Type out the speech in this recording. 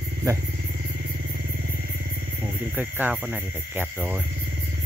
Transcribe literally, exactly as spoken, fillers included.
Đây. Ngồi trên cây cao con này thì phải kẹp rồi.